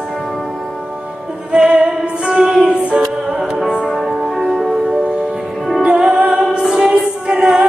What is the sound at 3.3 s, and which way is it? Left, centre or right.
Music, centre.